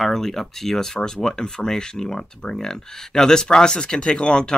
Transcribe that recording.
Entirely up to you as far as what information you want to bring in. Now, this process can take a long time.